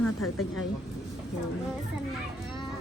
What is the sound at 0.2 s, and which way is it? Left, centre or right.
Speech, left.